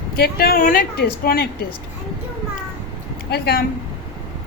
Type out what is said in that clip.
কেকটা অনেক টেস্ট, অনেক test. Welcome.